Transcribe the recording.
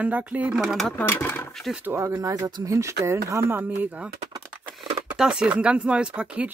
Kleben und dann hat man Stifte-Organizer zum Hinstellen. Hammer, mega. Das hier ist ein ganz neues Paket.